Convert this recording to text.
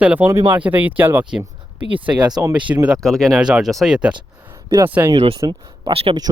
Telefonu bir markete git gel bakayım. Bir gitse gelse 15-20 dakikalık enerji harcasa yeter. Biraz sen yürürsün. Başka bir